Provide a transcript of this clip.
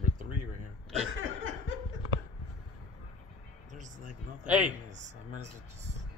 Number 3 right here. Hey. There's like nothing Hey. In this. I might as well just.